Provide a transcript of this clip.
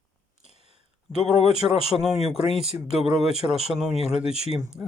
Доброго вечора, шановні українці, доброго вечора, шановні глядачі.